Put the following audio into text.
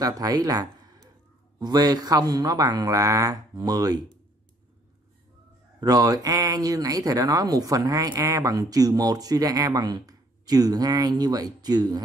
Ta thấy là V0 nó bằng là 10. Rồi A như nãy thầy đã nói 1/2 A bằng trừ 1, suy ra A bằng trừ 2, như vậy trừ.